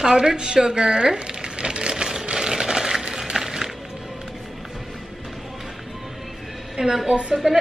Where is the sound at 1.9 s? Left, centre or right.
Right.